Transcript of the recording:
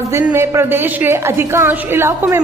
दिन में प्रदेश के अधिकांश इलाकों में।